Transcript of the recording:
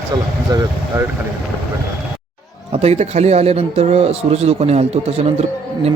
चला जाऊयात डायरेक्ट खाली मित्रांनो. आता इथे खाली आल्यानंतर सूरज दुकाने आलतो. त्याच्यानंतर.